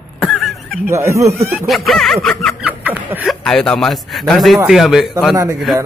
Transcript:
Enggak itu. Ayo ta, Mas. Kan siji ambek Temenan iki.